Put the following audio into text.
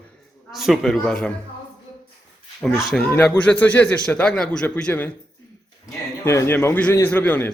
Super uważam. Pomieszczenie. I na górze coś jest jeszcze, tak? Na górze pójdziemy? Nie, nie ma. Nie, nie ma. Mówi, że nie zrobiony.